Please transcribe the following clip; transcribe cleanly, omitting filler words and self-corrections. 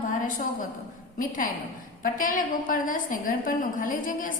ભારે શોખ હતો. મીઠાઈનો. પટેલે ગોપાળદાસને ગળપણનું ખાલી જગ્યા.